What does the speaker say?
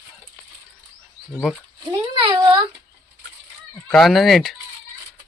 बघ. निघ नाही हो. का ना नीट.